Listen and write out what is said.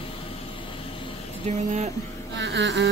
Doing that.